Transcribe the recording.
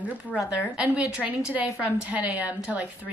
Younger brother. And we had training today from 10 a.m. to like 3